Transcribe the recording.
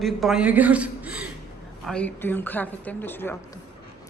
Büyük banyo gördüm. Ay, düğün kıyafetlerimi de şuraya attım.